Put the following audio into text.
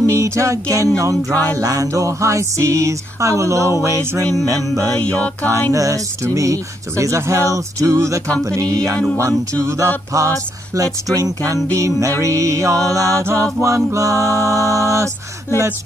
Meet again on dry land or high seas, I will always remember your kindness to me. So here's a health to the company and one to the past. Let's drink and be merry all out of one glass. Let's